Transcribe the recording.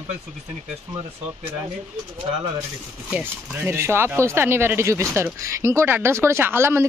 చూపిస్తాను. Customer shop కి రండి, చాలా వెరైటీ చూపిస్తాను. మీరు షాప్కి వస్తే అన్ని వెరైటీ చూపిస్తారు. ఇంకోటి అడ్రస్ కూడా చాలా మంది.